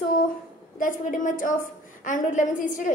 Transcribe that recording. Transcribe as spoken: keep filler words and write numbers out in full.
So that's pretty much of Android eleven Easter.